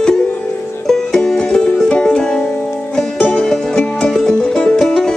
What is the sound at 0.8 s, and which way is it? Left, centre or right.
Music, centre.